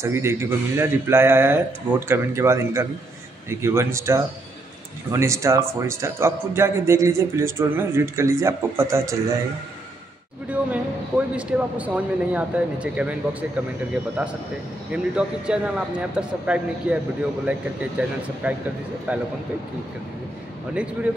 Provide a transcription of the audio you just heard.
सभी देखने को मिल रहा है। रिप्लाई आया है बहुत कमेंट के बाद इनका भी, देखिए 1 star 1 star 4 star. तो आप खुद जाके देख लीजिए, प्ले स्टोर में रीड कर लीजिए, आपको पता चल जाएगा। वीडियो में कोई भी स्टेप आपको समझ में नहीं आता है, नीचे कमेंट बॉक्स से कमेंट करके बता सकते हैं। MD talkie channel आपने अब तक सब्सक्राइब नहीं किया है, वीडियो को लाइक करके चैनल सब्सक्राइब कर दीजिए, बेल आइकन पे क्लिक कर दीजिए। और नेक्स्ट वीडियो।